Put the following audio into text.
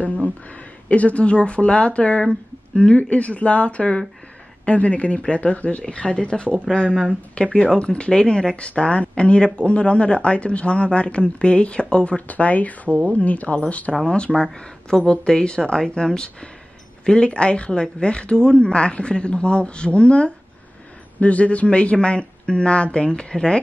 En dan is het een zorg voor later. Nu is het later. En vind ik het niet prettig. Dus ik ga dit even opruimen. Ik heb hier ook een kledingrek staan. En hier heb ik onder andere de items hangen waar ik een beetje over twijfel. Niet alles trouwens. Maar bijvoorbeeld deze items wil ik eigenlijk wegdoen. Maar eigenlijk vind ik het nog wel zonde. Dus dit is een beetje mijn nadenkrek.